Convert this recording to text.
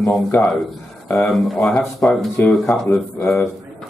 One go. I have spoken to a couple of